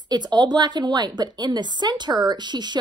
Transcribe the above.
It's all black and white, but in the center, she